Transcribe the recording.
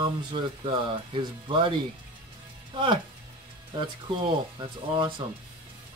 Comes with his buddy. Ah, that's cool. That's awesome.